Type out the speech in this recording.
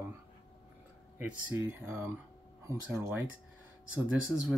HC Home Center Lite. So this is with